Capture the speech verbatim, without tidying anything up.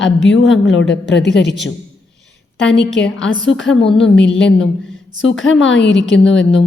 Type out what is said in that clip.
അഭ്യൂഹങ്ങളോട് പ്രതികരിച്ചു. തനിക്ക് അസുഖമൊന്നുമില്ലെന്നും സുഖമായിരിക്കുന്നുവെന്നും.